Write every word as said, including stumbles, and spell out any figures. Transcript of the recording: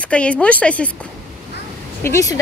Есть. Будешь сосиску? Иди сюда.